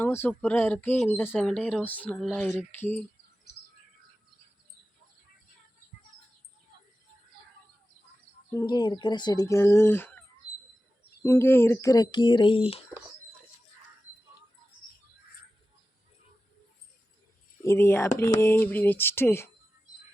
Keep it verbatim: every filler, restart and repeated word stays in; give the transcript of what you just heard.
சூப்பராக இருக்குது. இந்த செவன் டே ரோஸ் நல்லா இருக்குது. இங்கே இருக்கிற செடிகள், இங்கே இருக்கிற கீரை, இது அப்படியே இப்படி வச்சுட்டு.